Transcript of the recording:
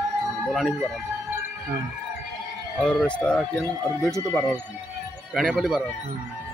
बोलानी भी बारह। और इसका क्या और दुई तो 12 कानियापाली 12।